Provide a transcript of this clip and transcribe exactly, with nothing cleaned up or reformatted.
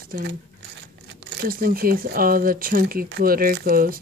And just in case all the chunky glitter goes.